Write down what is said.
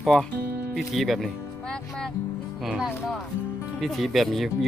พอวิถีแบบนี้ มากมากวิถีบ้านนอก วิถีแบบนี้